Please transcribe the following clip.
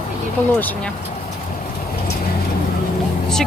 Положення.